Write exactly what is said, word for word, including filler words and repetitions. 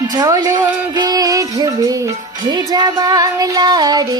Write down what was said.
জলঙ্গি ঢেউয়ে ভেজা বাংলার।